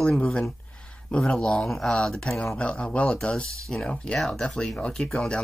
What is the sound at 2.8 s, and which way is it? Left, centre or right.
Speech, left.